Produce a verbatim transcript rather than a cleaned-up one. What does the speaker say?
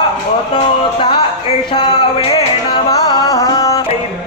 उतो ईशावे नमः।